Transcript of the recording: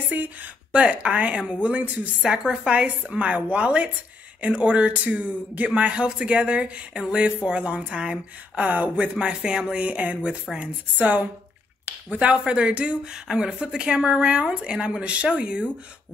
But I am willing to sacrifice my wallet in order to get my health together and live for a long time with my family and with friends. So without further ado, I'm going to flip the camera around and I'm going to show you